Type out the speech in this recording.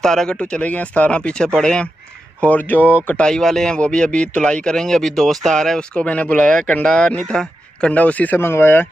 17 गट्टू चले गए हैं, 17 पीछे पड़े हैं। और जो कटाई वाले हैं वो भी अभी तुलाई करेंगे। अभी दोस्त आ रहा है, उसको मैंने बुलाया, कंडा नहीं था, कंडा उसी से मंगवाया।